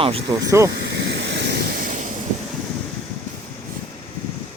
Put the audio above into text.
Вже того всього.